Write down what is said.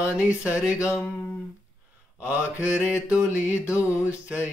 સરગમ આખરે તો લીધો.